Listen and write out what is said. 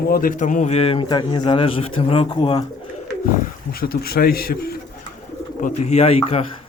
Młodych to mówię, mi tak nie zależy w tym roku, a muszę tu przejść się po tych jajkach.